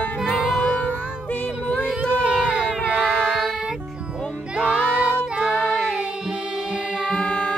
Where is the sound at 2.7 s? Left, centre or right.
Centre.